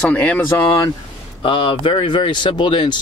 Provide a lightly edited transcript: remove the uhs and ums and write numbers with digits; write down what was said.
On Amazon. Very, very simple to install.